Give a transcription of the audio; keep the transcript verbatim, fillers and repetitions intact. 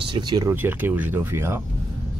Structure routière كيوجدوا فيها.